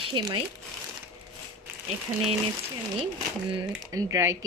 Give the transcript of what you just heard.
সেমাই এখানে এনেছি আমি ড্রাই।